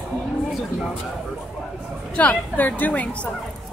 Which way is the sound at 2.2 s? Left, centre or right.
Centre.